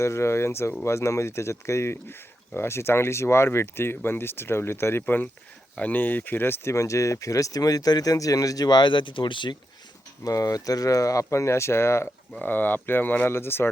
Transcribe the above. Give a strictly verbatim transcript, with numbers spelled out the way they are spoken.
तर यांचं वजनामध्ये त्याच्यात काही अशी चांगलीशी वाढ भेटते बंदिस्त ठेवली तरी पण. आणि फिरस्ती म्हणजे फिरस्तीमध्ये तरी त्यांची एनर्जी वाया जाते थोडीशी. तर आपण अशा आपल्या मनाला जसं वाटतं.